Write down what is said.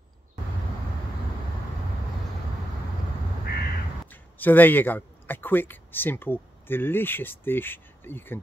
So there you go, a quick, simple, delicious dish that you can